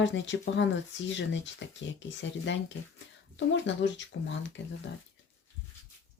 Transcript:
Чи погано відсіжений, чи такий якийсь ріденький, то можна ложечку манки додати.